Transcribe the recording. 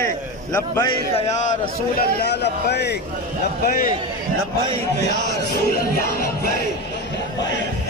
लब्बैक या रसूल अल्लाह लब्बैक लब्बैक लब्बैक या रसूल अल्लाह लब्बैक।